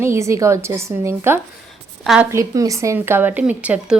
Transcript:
ఈజీగా వచ్చేస్తుంది. ఇంకా ఆ క్లిప్ మిస్ అయింది కాబట్టి మీకు చెప్తూ.